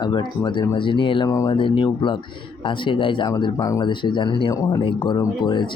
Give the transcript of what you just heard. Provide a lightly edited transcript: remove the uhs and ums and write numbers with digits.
আবার তোমাদের মাঝে নিয়ে এলাম আমাদের নিউ ব্লগ। আজকে গাইজ আমাদের বাংলাদেশে জানেন অনেক গরম পড়েছে।